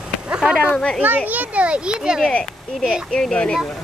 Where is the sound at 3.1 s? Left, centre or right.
Centre.